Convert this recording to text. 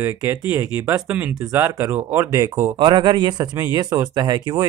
हुए कहती है कि बस तुम इंतजार करो और देखो, और अगर ये सच में ये सोचता है कि वो